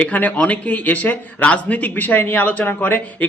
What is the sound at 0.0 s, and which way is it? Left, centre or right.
A man's voice, left.